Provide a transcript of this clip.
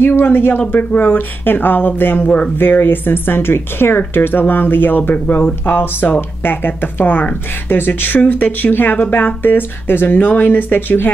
You were on the yellow brick road, and all of them were various and sundry characters along the yellow brick road, also back at the farm. There's a truth that you have about this. There's a knowingness that you have.